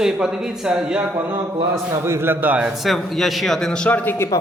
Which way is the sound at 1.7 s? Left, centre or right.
Right.